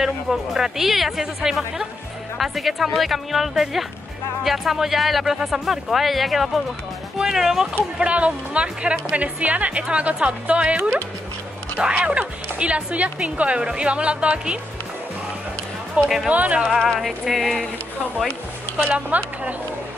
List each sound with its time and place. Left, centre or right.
0.0 s speech: centre
8.0 s speech: right
10.8 s speech: right
11.9 s speech: right
16.3 s speech: right
16.6 s speech: centre
18.8 s speech: right